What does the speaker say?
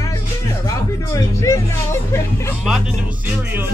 Ralphie doing shit now. I'm about to do cereal.